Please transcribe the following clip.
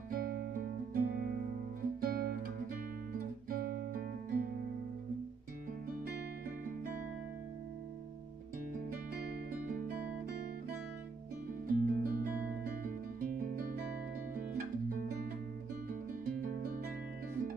(no speech)